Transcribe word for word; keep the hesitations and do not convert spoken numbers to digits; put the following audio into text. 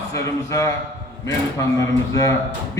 Ağaçlarımıza, mevlutanlarımıza.